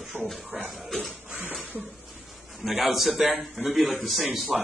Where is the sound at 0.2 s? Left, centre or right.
Left.